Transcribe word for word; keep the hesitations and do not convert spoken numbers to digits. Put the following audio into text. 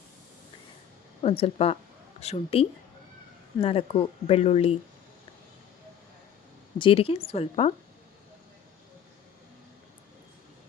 ಒಂದು ಸ್ವಲ್ಪ ಶುಂಠಿ, ನಾಲ್ಕು ಬೆಳ್ಳುಳ್ಳಿ, ಜೀರಿಗೆ ಸ್ವಲ್ಪ.